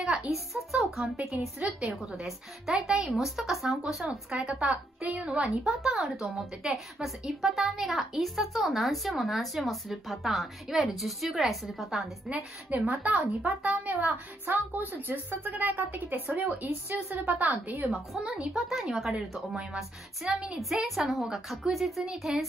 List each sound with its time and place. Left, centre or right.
0.0 s a sound: centre
0.7 s a child's voice: centre
1.1 s a woman's voice: centre
1.9 s a woman's voice: centre
4.3 s speech: right
5.6 s a woman's voice: centre
12.7 s speech: right
17.8 s a woman's voice: centre
18.2 s a woman's voice: centre
18.5 s a woman's voice: centre